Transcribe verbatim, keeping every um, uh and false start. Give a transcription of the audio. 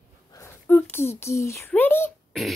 Okay, guys, ready?